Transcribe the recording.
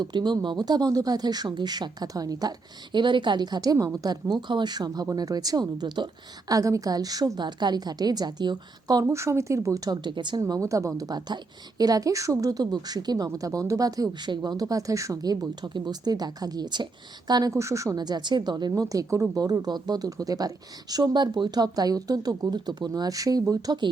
Supremo Mamata বন্দ্যোপাধ্যায়ের সঙ্গে সাক্ষাৎ হয়নি তার। এবারে কালীঘাটে মমতার মুখ হওয়ার সম্ভাবনা রয়েছে অনুব্রতর। আগামীকাল সোমবার কালীঘাটে জাতীয় কর্মসমিতির বৈঠক ডেকেছেন মমতা বন্দ্যোপাধ্যায়। এর আগে সুব্রত বক্সিকে মমতা বন্দ্যোপাধ্যায়, অভিষেক বন্দ্যোপাধ্যায়ের সঙ্গে বৈঠকে বসতে দেখা গিয়েছে। কানাঘুষো শোনা যাচ্ছে দলের মধ্যে কোনো বড় রদবদল হতে পারে। সোমবার বৈঠক তাই অত্যন্ত গুরুত্বপূর্ণ, আর সেই বৈঠকেই।